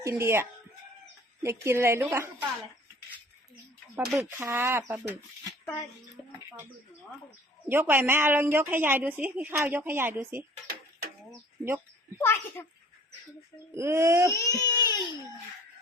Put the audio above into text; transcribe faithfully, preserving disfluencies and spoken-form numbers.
กินดีอ่ะ อย่ากินเลยลูกอ่ะ ปลาอะไร ปลาบึกค่ะปลาบึก ปลา ปลาบึกเหรอ ยกไหวไหมเอาลองยกให้ยายดูสิพี่ข้าวยกให้ยายดูสิ ยก อึ๊บ